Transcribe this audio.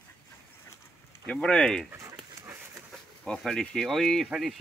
Sí, hombre. Pues hoy feliz.